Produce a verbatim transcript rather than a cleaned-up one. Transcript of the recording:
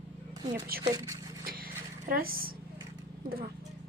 Ні, почекайте. Раз, два.